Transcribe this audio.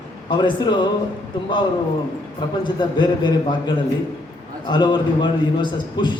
ಅವರ ಹೆಸರು ತುಂಬ, ಅವರು ಪ್ರಪಂಚದ ಬೇರೆ ಬೇರೆ ಭಾಗಗಳಲ್ಲಿ, all over the world universe push.